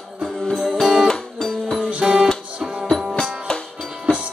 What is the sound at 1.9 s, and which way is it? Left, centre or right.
Music, right.